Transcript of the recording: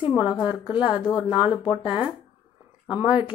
மிளகா இருக்குல்ல, அது ஒரு 4 போட்டேன். அம்மா வீட்டில்.